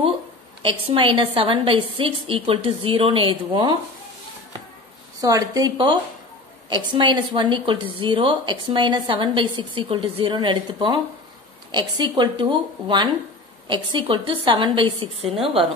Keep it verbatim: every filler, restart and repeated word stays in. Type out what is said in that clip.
X minus seven by six equal to ஜீரோன்னு எழுதுவோம். So அடுத்து இப்போ x minus one equal to zero, x minus seven by six equal to ஜீரோன்னு எடுத்துப்போம். X equal to one, x equal to seven by சிக்ஸ்னு வரும்.